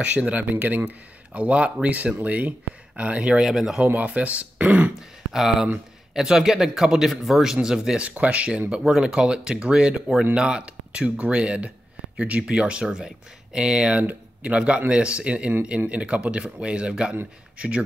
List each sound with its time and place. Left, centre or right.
0.0 s speech: right
3.4 s speech: centre
3.8 s speech: right
4.9 s speech: centre
8.2 s speech: right